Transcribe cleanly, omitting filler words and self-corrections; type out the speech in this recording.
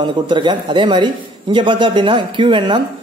வந்து கொடுத்துருக்கேன். அதே மாதிரி இங்கே பார்த்தோம் அப்படின்னா QNM.